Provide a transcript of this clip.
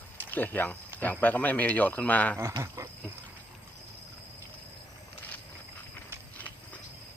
เจ๊เหียง เหียงไปก็ไม่มีประโยชน์ขึ้นมา